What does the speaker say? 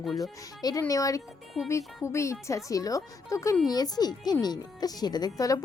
গুলো। এটা নেওয়ার খুবই খুবই ইচ্ছা ছিল, তো কি নিয়েছি কি নিইনি, তো সেটা দেখতে হলে।